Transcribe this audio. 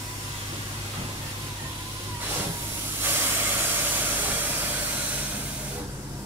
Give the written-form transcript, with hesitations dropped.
(no speech)